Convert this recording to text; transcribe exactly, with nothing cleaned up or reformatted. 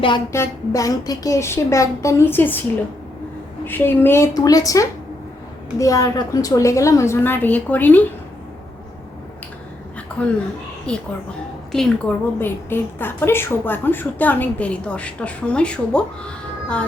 ব্যাগটা ব্যাংক থেকে এসে ব্যাগটা নিচে ছিল, সেই মেয়ে তুলেছে, দিয়ে আর এখন চলে গেলাম, ওই জন্য আর ইয়ে করিনি। এখন ইয়ে করব, ক্লিন করব বেড টেড, তারপরে শোবো। এখন শুতে অনেক দেরি, দশটার সময় শোবো।